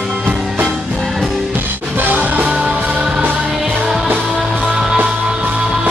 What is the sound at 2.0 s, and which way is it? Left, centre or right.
Music, right.